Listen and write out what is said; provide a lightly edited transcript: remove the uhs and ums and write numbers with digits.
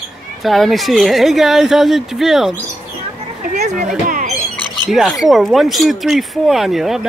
So let me see. Hey guys, how's it feel? It feels really bad. You got four. 1, 2, 3, 4 on you.